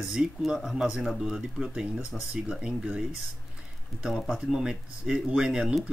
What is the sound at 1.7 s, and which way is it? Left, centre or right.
Speech, right.